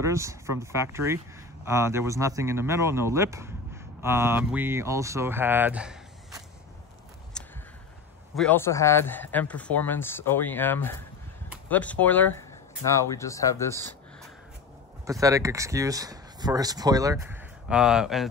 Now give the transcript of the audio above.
From the factory. There was nothing in the middle, no lip. We also had MPerformance OEM lip spoiler. Now we just have this pathetic excuse for a spoiler, and